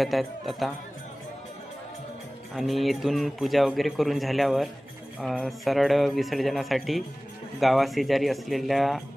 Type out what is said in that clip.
आहेत आता. आणि येथून पूजा वगैरे करून झाल्यावर सरळ विसर्जनासाठी गावाशेजारी असलेल्या.